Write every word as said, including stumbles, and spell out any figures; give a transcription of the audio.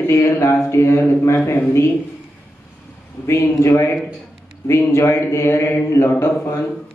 There last year with my family. We enjoyed we enjoyed there and lot of fun.